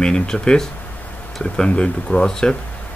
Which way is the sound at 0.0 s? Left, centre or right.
Centre.